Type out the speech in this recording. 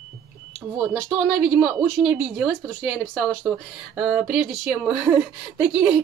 Вот, на что она, видимо, очень обиделась, потому что я ей написала, что прежде чем такие